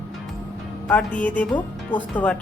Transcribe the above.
আর দিয়ে দেব পোস্ত বাটা।